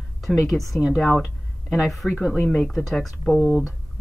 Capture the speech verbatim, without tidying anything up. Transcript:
to make it stand out, and I frequently make the text bold.